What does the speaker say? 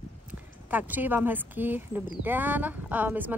Tak přeji vám hezký dobrý den. My jsme